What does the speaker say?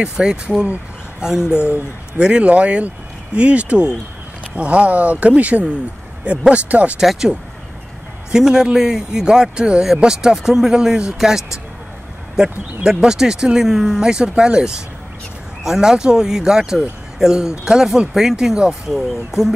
Faithful and very loyal. He used to commission a bust or statue. Similarly, he got a bust of Krumbiegel is cast. That bust is still in Mysore Palace. And also he got a colorful painting of Krumbiegel.